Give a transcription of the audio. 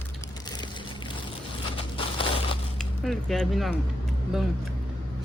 แกพี่น้องเบิ่ง